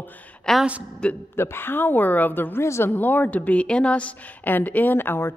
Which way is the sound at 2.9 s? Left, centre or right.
Left.